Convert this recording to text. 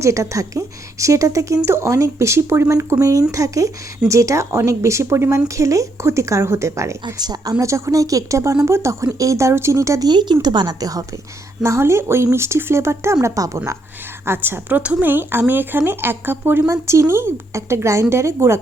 যেটা থাকে সেটাতে কিন্তু অনেক বেশি পরিমাণ কুমেরিন থাকে, যেটা অনেক বেশি পরিমাণ খেলে ক্ষতিকর হতে পারে। আচ্ছা, আমরা যখন এই কেকটা বানাবো তখন এই দারুচিনিটা দিয়েই কিন্তু বানাতে হবে, নাহলে ওই মিষ্টি ফ্লেভারটা আমরা পাবো না। আচ্ছা, প্রথমেই আমি এখানে 1 কাপ পরিমাণ চিনি একটা গ্রাইন্ডারে গুঁড়া।